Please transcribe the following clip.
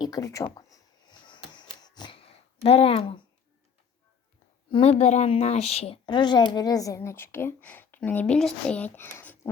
І крючок. Беремо. Ми беремо наші рожеві резиночки. Тут у мене більше стоять.